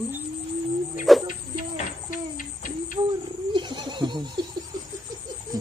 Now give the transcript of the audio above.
Besok libur.